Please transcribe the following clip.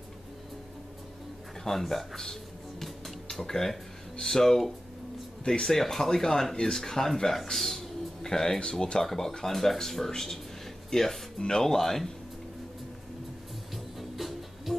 Convex. Okay, so they say a polygon is convex. Okay, so we'll talk about convex first. If no line